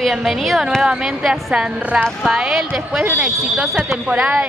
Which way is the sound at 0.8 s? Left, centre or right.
Centre.